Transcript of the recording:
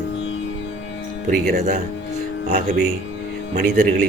புரிகிறதா? ஆகவே மனிதர்களில்